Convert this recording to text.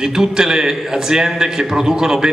Di tutte le aziende che producono beni.